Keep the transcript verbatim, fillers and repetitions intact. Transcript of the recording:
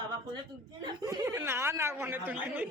বাবা ফোনে তুলছে না। না না, ফোনে তুলিনি।